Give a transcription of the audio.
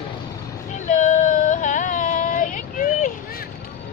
Hello! Hi! Okay.